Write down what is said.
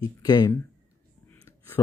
He came.